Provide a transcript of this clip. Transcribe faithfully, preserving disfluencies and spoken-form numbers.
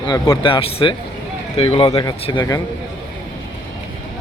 করতে আসছে। তো এগুলোও দেখাচ্ছি, দেখেন।